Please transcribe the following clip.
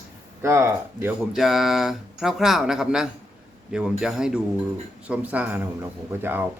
ก็เดี๋ยวผมจะคร่าวๆนะครับนะ เดี๋ยวผมจะให้ดูส้มซ่านะผมแล้วผมก็จะเอา